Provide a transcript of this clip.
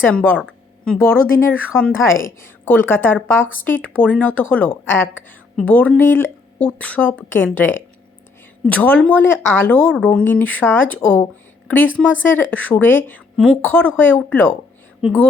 December বড়দিনের সন্ধ্যায় কলকাতার পার্ক স্ট্রিট পরিণত হল এক বর্ণিল উৎসব কেন্দ্রে। ঝলমলে আলো, রঙিন সাজ ও ক্রিসমাসের সুরে মুখর হয়ে উঠল।